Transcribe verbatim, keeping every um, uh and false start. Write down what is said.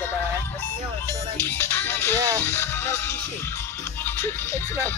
The smell is so like Yeah. Smell fishy. It smells.